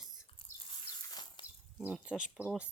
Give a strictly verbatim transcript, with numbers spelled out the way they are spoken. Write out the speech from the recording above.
Ну, це ж просто.